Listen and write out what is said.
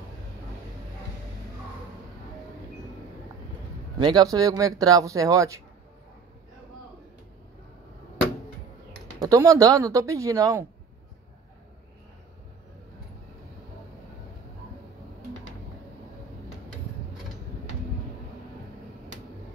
Vem cá pra você ver como é que trava o serrote. Eu tô mandando, não tô pedindo não.